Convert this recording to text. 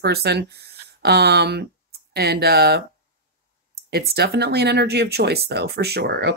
person. And it's definitely an energy of choice, though, for sure.